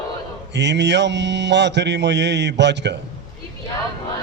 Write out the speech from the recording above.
Ім'ям матері моєї батька.